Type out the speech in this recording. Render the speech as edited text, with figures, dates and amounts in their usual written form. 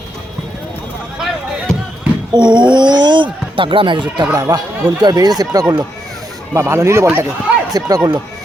ও তাগড়া match হচ্ছে, তাগড়া। বাহ, goalkeeper বেরিয়ে সেভটা করলো, বা ভালো নিল বলটাকে, সেভটা করলো।